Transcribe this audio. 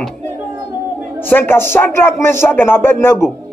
Sɛ nka Shadrach, Meshach and Abednego.